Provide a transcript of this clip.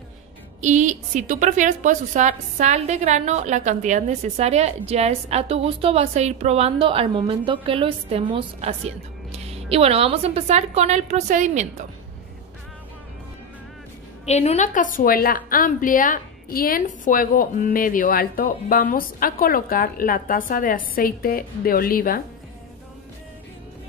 Y si tú prefieres puedes usar sal de grano, la cantidad necesaria ya es a tu gusto, vas a ir probando al momento que lo estemos haciendo. Y bueno, vamos a empezar con el procedimiento. En una cazuela amplia y en fuego medio alto vamos a colocar la taza de aceite de oliva.